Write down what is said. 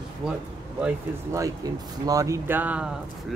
What life is like in Florida.